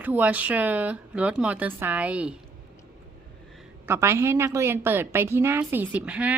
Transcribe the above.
ทัวเชอร์รถมอเตอร์ไซค์ ต่อไปให้นักเรียนเปิดไปที่หน้า 45